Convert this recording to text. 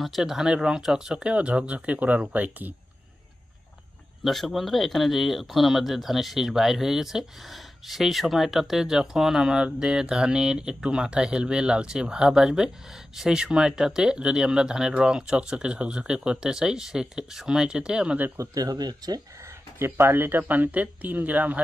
হচ্ছে ধানের রং চকচকে ও ঝকঝকে করার উপায় কি। দর্শক বন্ধুরা, এখানে যে এখন আমাদের ধানের শীষ বাইর হয়ে গেছে, সেই সময়টাতে যখন আমাদের ধানের একটু মাথায় হেলবে, লালচে ভাব আসবে, সেই সময়টাতে যদি আমরা ধানের রং চকচকে ঝকঝকে করতে চাই, সে সময়টাতে আমাদের করতে হবে হচ্ছে যে পার লিটার পানিতে 3 গ্রাম।